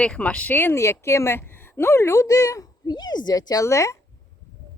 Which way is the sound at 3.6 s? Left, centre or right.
Left.